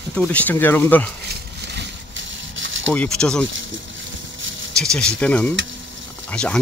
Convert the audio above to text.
또 우리 시청자 여러분들 꼭 이 부처손 채취하실 때는 아주.